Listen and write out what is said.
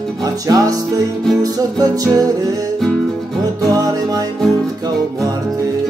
Această impusă tăcere mă doare mai mult ca o moarte.